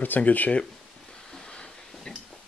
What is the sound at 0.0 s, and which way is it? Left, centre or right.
Speech, left.